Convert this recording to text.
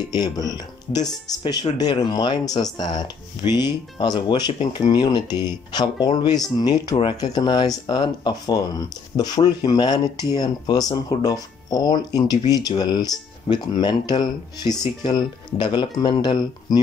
Abled. This special day reminds us that we, as a worshipping community, have always need to recognize and affirm the full humanity and personhood of all individuals with mental, physical, developmental,